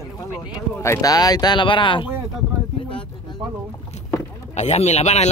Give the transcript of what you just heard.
Ahí está la vara. Güey, está atrás de ti, güey. El palo, güey. Allá, mira la vara.